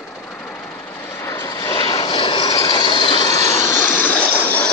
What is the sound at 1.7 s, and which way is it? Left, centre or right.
Vehicle, left.